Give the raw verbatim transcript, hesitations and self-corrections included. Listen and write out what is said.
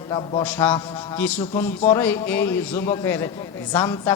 বসা। কিছুক্ষণ পরেই এই যুবকের জানটা।